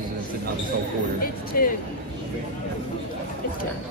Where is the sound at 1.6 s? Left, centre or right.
Left.